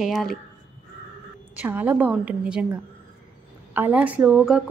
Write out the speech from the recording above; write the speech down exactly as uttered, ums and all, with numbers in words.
చేయాలి, చాలా బాగుంటుంది నిజంగా. అలా స్లోగా.